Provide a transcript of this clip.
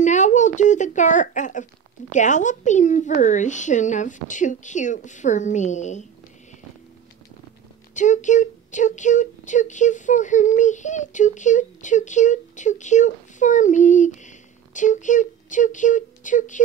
Now we'll do the galloping version of Too Cute for Me. Too cute, too cute, too cute for me. Too cute, too cute, too cute for me. Too cute, too cute, too cute.